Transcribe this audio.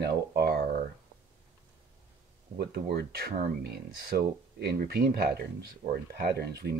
Now are what the word term means. So in repeating patterns, or in patterns, we